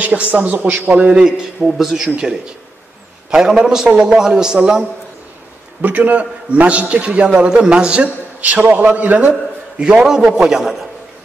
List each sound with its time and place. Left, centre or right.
0.0 s a man's voice: right
1.2 s a man's voice: centre
3.4 s a man's voice: centre
5.8 s a man's voice: right
7.3 s a man's voice: centre; by 9.3 s right
9.3 s a sound: centre
10.0 s a man's voice: centre